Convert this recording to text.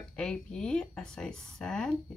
AB, as I said,